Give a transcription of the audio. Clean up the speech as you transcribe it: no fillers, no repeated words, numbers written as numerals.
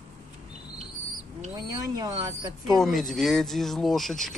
Ой, няняшка. То медведи из ложечки.